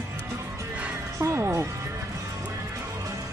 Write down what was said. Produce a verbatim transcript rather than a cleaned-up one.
Oh.